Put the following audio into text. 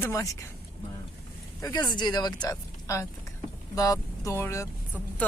Aşkım. Göz ucuyla bakacağız artık. Daha doğru.